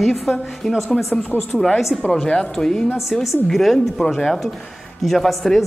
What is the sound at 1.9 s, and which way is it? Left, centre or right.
Speech, centre.